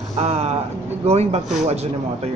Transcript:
Going back to Ajinomoto,